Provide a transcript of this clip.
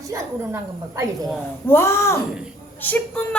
시간 우러난 건 빨리 돼요. 와, 10분만.